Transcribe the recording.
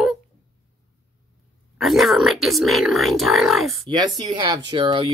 I've never met this man in my entire life. Yes, you have, Churro. You